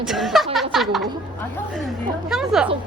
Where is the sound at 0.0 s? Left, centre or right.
Centre.